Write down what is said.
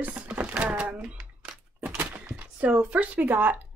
So first we got